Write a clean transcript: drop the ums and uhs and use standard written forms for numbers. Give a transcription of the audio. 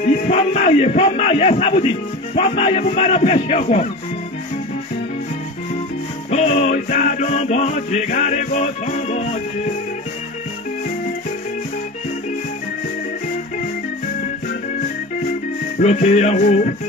Il faut marier, ça vous dit. Faut marier pour pas pécher encore. Oh, gade bon Dieu, gade son bon Dieu. Bloqué en haut.